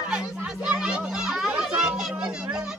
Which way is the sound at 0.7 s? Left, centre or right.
Centre.